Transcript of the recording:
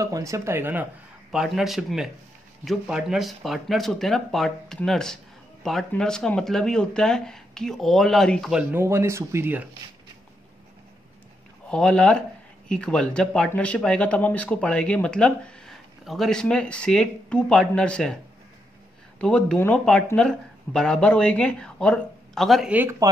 Concept आएगा ना partnership में, जो पार्टनर्स होते हैं ना, पार्टनर्स का मतलब ही होता है कि all are equal, no one is superior, all are equal. जब पार्टनरशिप आएगा तब हम इसको पढ़ाएंगे। मतलब अगर इसमें से टू पार्टनर्स हैं तो वो दोनों पार्टनर बराबर होएंगे, और अगर एक